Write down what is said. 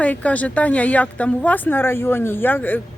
І каже: "Таня, як там у вас на районі, як,